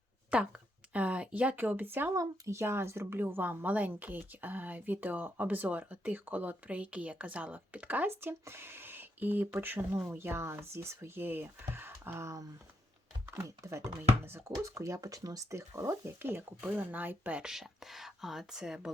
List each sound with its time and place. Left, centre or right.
0.3 s speech: right
0.9 s a sound: right
1.5 s speech: right
2.1 s speech: right
3.2 s a woman's voice: right
8.0 s speech: right
11.2 s speech: right
13.6 s speech: right
14.3 s speech: right
14.6 s speech: right
16.6 s a woman's voice: right
17.4 s speech: centre